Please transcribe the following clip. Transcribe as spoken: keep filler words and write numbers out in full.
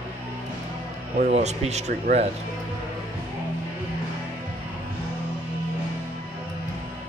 What do you want, Speed Streak Red?